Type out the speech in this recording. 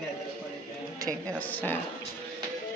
ঠিক আছে।